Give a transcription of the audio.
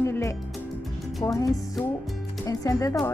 Y le cogen su encendedor.